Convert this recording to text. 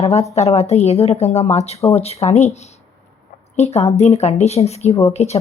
తర్వాత తర్వాత ఏదో రకంగా మార్చుకోవచ్చు, కానీ ఇక దీని కండిషన్స్కి ఓకే.